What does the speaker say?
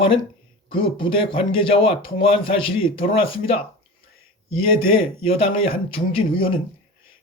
하는 그 부대 관계자와 통화한 사실이 드러났습니다. 이에 대해 여당의 한 중진 의원은